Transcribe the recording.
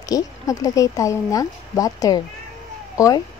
Cake, maglagay tayo ng butter or